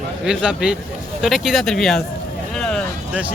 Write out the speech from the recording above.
মির্জাফরি। তো এটা কি জাতের পেঁয়াজ? দেশি।